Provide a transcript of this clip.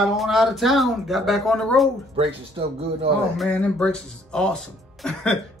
On out of town, got back on the road. Brakes and stuff good and all that. Oh man, them brakes is awesome.